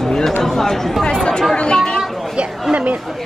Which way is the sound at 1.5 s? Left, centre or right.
Left.